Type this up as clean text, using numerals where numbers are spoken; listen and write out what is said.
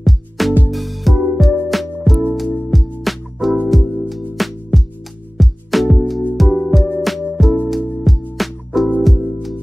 (no speech)